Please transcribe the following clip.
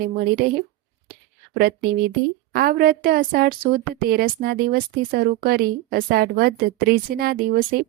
મળી રહે. વ્રતની વિધિ. આ વ્રત અષાઢ સુદ તેરસના દિવસથી શરૂ કરી અષાઢ વદ ત્રીજના દિવસે.